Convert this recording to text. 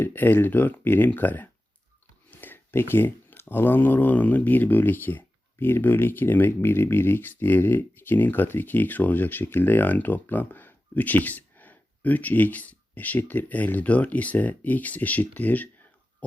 54 birim kare. Peki alanlar oranı 1 bölü 2. 1 bölü 2 demek biri 1x, diğeri 2'nin katı 2x olacak şekilde, yani toplam 3x. 3x eşittir 54 ise x eşittir.